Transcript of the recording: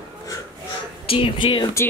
Do, do, do.